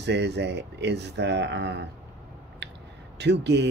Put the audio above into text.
Is the 2 gig.